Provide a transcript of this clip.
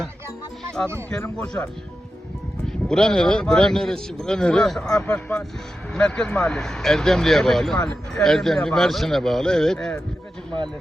Adım Kerim Koşar. Bura nere? Bura neresi? Bura nere? Burası Arpaç Bahçesi Merkez Mahallesi. Tepecik Erdemli'ye bağlı. Mahallesi, Erdemli'ye Erdemli, bağlı. Mersin'e bağlı. Evet. Evet, Tepecik Mahallesi.